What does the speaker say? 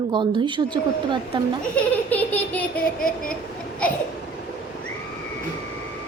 গন্ধই সহ্য করতে পারতাম না।